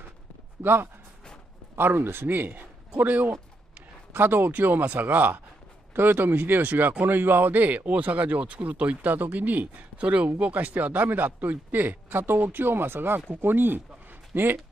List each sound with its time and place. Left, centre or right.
0.6 s a man's voice: right